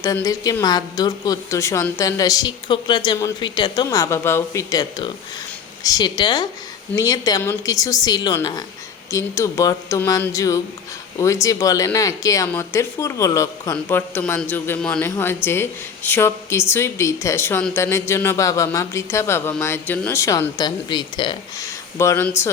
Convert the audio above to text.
সন্তানদেরকে মারধর করতো, সন্তানরা শিক্ষকরা যেমন পিটাতো, মা বাবাও পিটাতো, সেটা নিয়ে তেমন কিছু ছিল না। কিন্তু বর্তমান যুগ, ওই যে বলে না কেয়ামতের পূর্ব লক্ষণ, বর্তমান যুগে মনে হয় যে সব কিছুই বৃথা। সন্তানের জন্য বাবা মা বৃথা, বাবা মায়ের জন্য সন্তান বৃথা। বরঞ্চ।